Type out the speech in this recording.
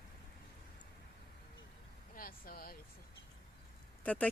Красавица. Та.